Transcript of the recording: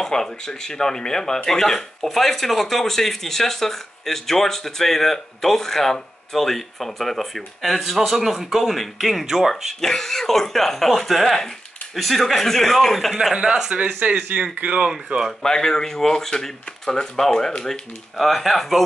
Nog wat, ik zie het nou niet meer, maar oh, hier. Op 25 oktober 1760 is George II doodgegaan terwijl hij van het toilet afviel. En het was ook nog een koning, King George. Ja, oh ja. What the heck? Je ziet ook echt een kroon. Naast de wc zie je een kroon gewoon. Maar ik weet ook niet hoe hoog ze die toiletten bouwen, hè? Dat weet je niet. Oh ja, boven.